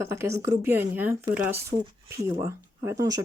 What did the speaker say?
Takie zgrubienie wyrazu piła. A wiadomo, że